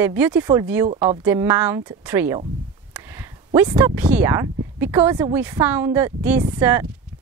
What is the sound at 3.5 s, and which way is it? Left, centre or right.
A woman's voice, centre.